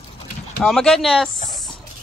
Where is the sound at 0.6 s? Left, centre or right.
Centre.